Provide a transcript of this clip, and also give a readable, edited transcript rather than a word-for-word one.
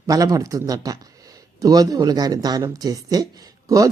బలపడుతుందట. గోధుమలు కానీ దానం చేస్తే.